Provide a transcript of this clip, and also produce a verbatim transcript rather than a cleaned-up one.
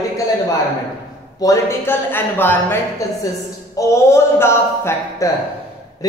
Political environment. Political environment consists all the factor.